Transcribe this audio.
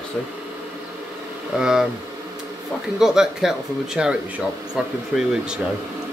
See? Fucking got that kettle from a charity shop fucking 3 weeks ago.